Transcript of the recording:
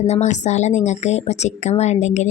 മസാല നിങ്ങൾക്ക് ഇപ്പോൾ ചിക്കൻ വേണ്ടെങ്കിൽ.